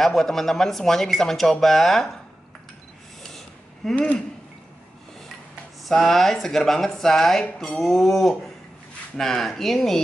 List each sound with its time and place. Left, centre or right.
0.0 s speech: centre
3.3 s a sound: centre
3.9 s speech: centre
5.9 s speech: centre